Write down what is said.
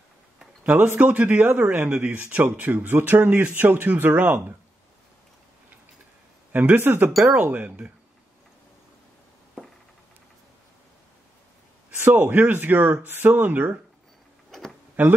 Now let's go to the other end of these choke tubes. We'll turn these choke tubes around. And this is the barrel end. So here's your cylinder. And look